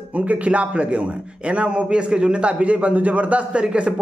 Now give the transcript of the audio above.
उनके खिलाफ लगे हुए हैं। NMOPS के जो नेता विजय बंधु जबरदस्त तरीके से।